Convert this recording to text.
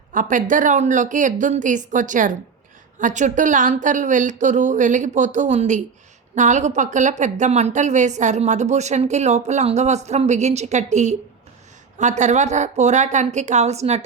ఆ పెద్ద రౌండ్లోకి ఎద్దును తీసుకొచ్చారు. ఆ చుట్టూ లాంతర్లు వెలుతురు వెలిగిపోతూ ఉంది. నాలుగు పక్కల పెద్ద మంటలు వేశారు. మధుభూషణ్కి లోపల అంగవస్త్రం బిగించి కట్టి ఆ తర్వాత పోరాటానికి కావలసిన.